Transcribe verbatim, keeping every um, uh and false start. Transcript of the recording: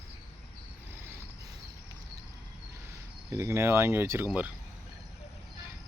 இதுக்குன்னே வாங்கி வச்சுருக்கோம் பாரு.